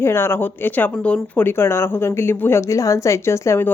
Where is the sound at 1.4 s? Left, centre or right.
Left.